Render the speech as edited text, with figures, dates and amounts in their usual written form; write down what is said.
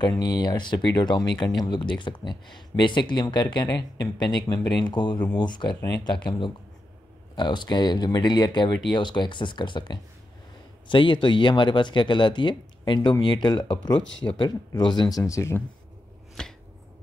करनी है या स्टेपिडोटॉमी करनी है, हम लोग देख सकते हैं। बेसिकली हम कर क्या रहे हैं, टिम्पेनिक मेम्ब्रेन को रिमूव कर रहे हैं ताकि हम लोग उसके जो middle ear cavity है उसको एक्सेस कर सकें। सही है। तो ये हमारे पास क्या कहलाती है, एंडोमिएटल अप्रोच या फिर रोजेंस इंसिजन।